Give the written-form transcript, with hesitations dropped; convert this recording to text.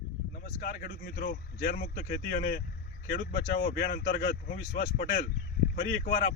નમસ્કાર ખેડૂત મિત્રો, ઝેરમુક્ત ખેતી અને ખેડૂત બચાવો અભિયાન અંતર્ગત હું વિશ્વાસ પટેલ ફરી એકવાર.